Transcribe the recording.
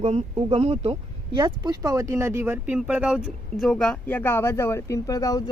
उगम होतो. याच पुष्पावती नदीवर पिंपळगाव जोगा या गावाजवळ पिंपळगाव.